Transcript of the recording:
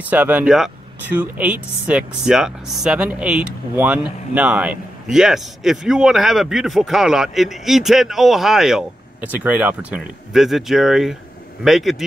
7 286 7819. Yes, if you want to have a beautiful car lot in Eaton, Ohio, it's a great opportunity. Visit Jerry, make a deal.